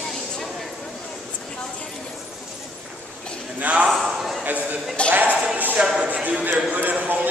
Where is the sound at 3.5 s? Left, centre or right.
Right.